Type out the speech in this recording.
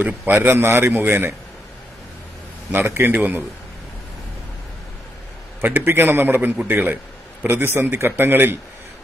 ഒരു പരനാറി മുഖേന നടക്കേണ്ടി വന്നത്. പഠിപ്പിക്കണം നമ്മുടെ പെൺകുട്ടികളെ. പ്രതിസന്ധി ഘട്ടങ്ങളിൽ.